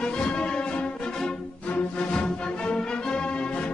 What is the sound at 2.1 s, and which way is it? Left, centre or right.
Music, centre.